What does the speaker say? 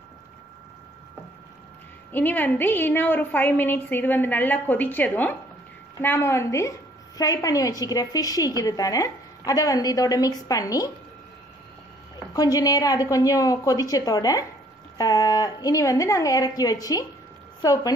இனி வந்து இன்னும் ஒரு 5 மினிட்ஸ் இது வந்து நல்லா கொதித்ததும் நாம் வந்து ஃப்ரை பண்ணி வச்சுக்கிற ஃபிஷ் இருக்குது தானே, அதை வந்து இதோட மிக்ஸ் பண்ணி கொஞ்ச நேரம் அது கொஞ்சம் கொதிச்சதோட இனி வந்து நாங்கள் இறக்கி வச்சு சர்வ் பண்ணி.